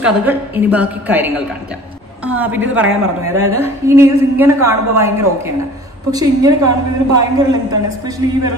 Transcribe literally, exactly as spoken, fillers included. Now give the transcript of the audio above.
കഥകൾ, ഇനി ബാക്കി കാര്യങ്ങൾ കാണിക്കാം. ആ പിന്നെ ഇത് പറയാൻ മറന്നു, അതായത് ഈ നെയിൽസ് ഇങ്ങനെ കാണുമ്പോൾ ഭയങ്കര ഓക്കെയാണ്, പക്ഷെ ഇങ്ങനെ കാണുമ്പോൾ ഇതിന് ഭയങ്കര ലെങ്ത് ആണ്. എസ്പെഷ്യലി ഈ വിരൽ.